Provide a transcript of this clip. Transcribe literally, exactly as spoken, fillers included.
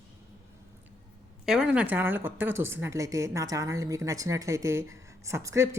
ఎవరైనా నా ఛానల్ కొత్తగా చూస్తున్నట్లయితే, నా ఛానల్ని మీకు నచ్చినట్లయితే సబ్స్క్రైబ్.